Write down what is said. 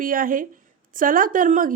आहे. चला तर मग.